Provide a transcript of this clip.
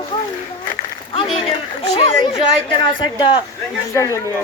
Gidelim şeyden Cahit'ten alsak daha ucuza geliyor.